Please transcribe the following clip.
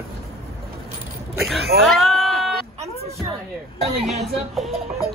I'm so sure. Here. Hands up.